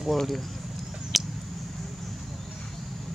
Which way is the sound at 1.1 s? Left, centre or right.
Centre.